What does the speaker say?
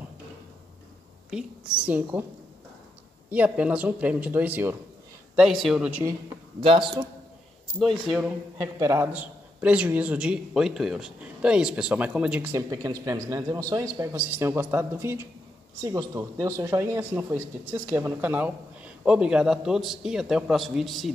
E 5. E apenas um prêmio de 2 euros. 10 euros de gasto, 2 euros recuperados, prejuízo de 8 euros. Então é isso, pessoal. Mas como eu digo sempre, pequenos prêmios, grandes emoções. Espero que vocês tenham gostado do vídeo. Se gostou, dê o seu joinha. Se não for inscrito, se inscreva no canal. Obrigado a todos e até o próximo vídeo, se